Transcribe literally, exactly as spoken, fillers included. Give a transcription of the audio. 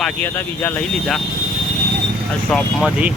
બાકી હતા, બીજા લઈ લીધા આ શોપમાંથી.